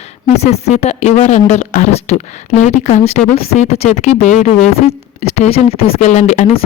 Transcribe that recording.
Mrs Sita, you're under arrest. Lady constable, Sita చేతికి బేడీలు వేసి స్టేషన్కి తీసుకెళ్ళండి అని.